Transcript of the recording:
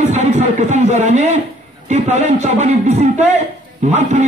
Sarik sal kwchang jorani Tipraland chobani bisingtwi manthani.